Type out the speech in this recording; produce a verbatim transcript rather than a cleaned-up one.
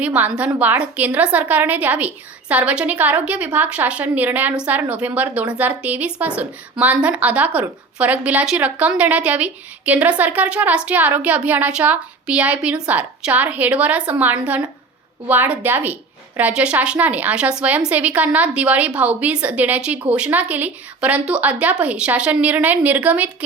मानधन वाढ केंद्र सरकारने द्यावी. सार्वजनिक आरोग्य विभाग शासन निर्णयानुसार नोव्हेंबर दोन हजार तेवीस पासून मानधन अदा करून फरक बिलाची रक्कम देण्यात यावी. केंद्र सरकारच्या राष्ट्रीय आरोग्य अभियानाच्या पी I पीनुसार चार हेडवरच मानधन वाढ द्यावी. राज्य शासनाने आशा स्वयंसेविकांना दिवाळी भाऊबीज देण्याची घोषणा केली, परंतु अद्यापही शासन निर्णय निर्गमित.